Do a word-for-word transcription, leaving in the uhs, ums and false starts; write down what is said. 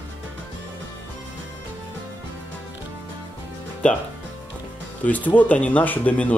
Так, то есть вот они, наши домино.